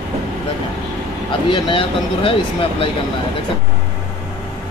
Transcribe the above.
देखना अब ये नया तंदूर है, इसमें अप्लाई करना है, देख सकते।